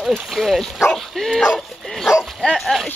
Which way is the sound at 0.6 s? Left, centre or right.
Centre.